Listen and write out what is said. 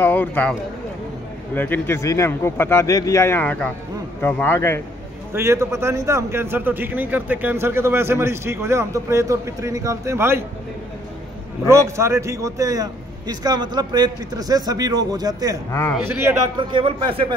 और था, लेकिन किसी ने हमको पता दे दिया यहाँ का, तो हम आ गए। तो ये तो पता नहीं था, हम कैंसर तो ठीक नहीं करते, कैंसर के तो वैसे मरीज ठीक हो जाए, हम तो प्रेत और पितृ निकालते हैं भाई, रोग सारे ठीक होते हैं यहाँ। इसका मतलब प्रेत पितृ से सभी रोग हो जाते हैं। हाँ। इसलिए डॉक्टर केवल पैसे।